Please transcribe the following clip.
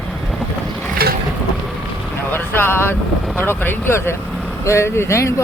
અને વરસાદ થોડોક રહી ગયો છે, તો હજી જઈને.